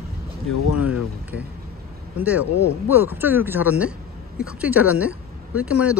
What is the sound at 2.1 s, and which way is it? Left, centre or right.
Speech, centre.